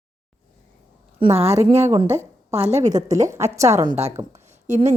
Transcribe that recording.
നാരങ്ങ കൊണ്ട് പല വിധത്തിൽ അച്ചാറുണ്ടാക്കും. ഇന്ന്.